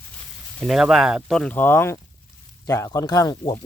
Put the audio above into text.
เห็นไหมครับว่าต้นท้อง จะค่อนข้างอวบ